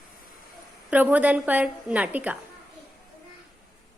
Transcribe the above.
प्रबोधनपर नाटिका.